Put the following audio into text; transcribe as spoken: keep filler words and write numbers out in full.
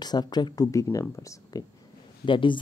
Subtract two big numbers. Okay, that is.